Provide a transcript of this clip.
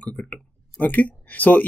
കിട്ടും. Okay, so.